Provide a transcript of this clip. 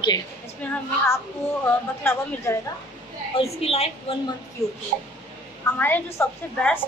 इसमें हमें आपको बकलावा मिल जाएगा और इसकी लाइफ 1 मंथ की होती है। हमारे जो सबसे बेस्ट।